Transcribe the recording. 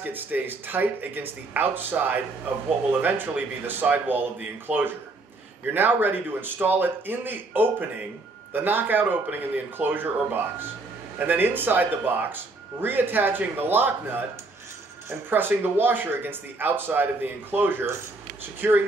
It stays tight against the outside of what will eventually be the sidewall of the enclosure. You're now ready to install it in the opening, the knockout opening in the enclosure or box, and then inside the box, reattaching the lock nut and pressing the washer against the outside of the enclosure, securing